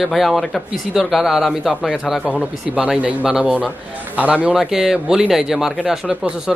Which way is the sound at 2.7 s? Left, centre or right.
Right.